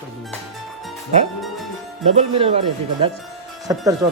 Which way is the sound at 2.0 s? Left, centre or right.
Centre.